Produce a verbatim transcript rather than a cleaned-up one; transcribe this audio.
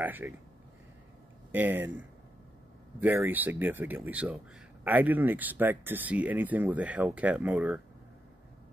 Crashing, and very significantly so. I didn't expect to see anything with a Hellcat motor.